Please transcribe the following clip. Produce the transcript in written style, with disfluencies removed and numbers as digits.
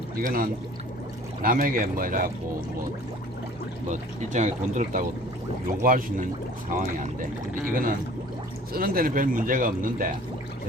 이거는 남에게 뭐 이래갖고 뭐 일정하게 돈 들었다고 요구할 수 있는 상황이 안 돼. 근데 이거는 쓰는 데는 별 문제가 없는데.